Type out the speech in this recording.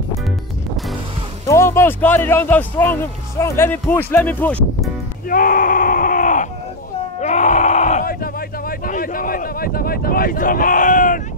You almost got it on those strong, strong. Let me push, let me push. Ja! Ja! Weiter, weiter, weiter, weiter, weiter, weiter, weiter, weiter, Mann!